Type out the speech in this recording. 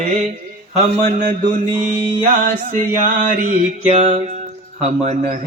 हमन दुनिया से यारी क्या, हमन.